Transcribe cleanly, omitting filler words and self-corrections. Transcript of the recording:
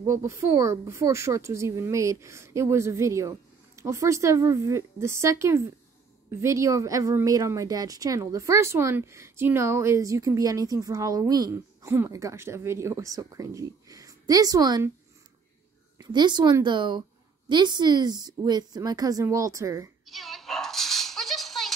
Well, before Shorts was even made, it was a video. Well, first ever, the second video I've ever made on my dad's channel. The first one, as you know, is You Can Be Anything for Halloween. Oh my gosh, that video was so cringy. This one though, this is with my cousin Walter. We're just playing.